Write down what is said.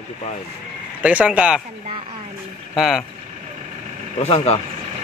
Taga saan ka? Sandaan. Ha? Pero saan ka?